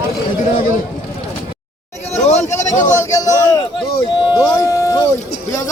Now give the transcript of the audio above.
2 2 2 2।